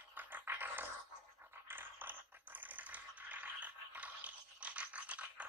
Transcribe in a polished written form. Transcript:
(no speech)